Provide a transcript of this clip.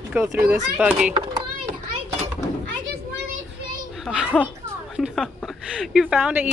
Go through this buggy. I just want to change Oh, no. You found it.